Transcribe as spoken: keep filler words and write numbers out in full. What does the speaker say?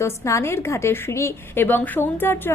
স্নানের ঘাটের সিঁড়ি এবং সৌন্দর্য।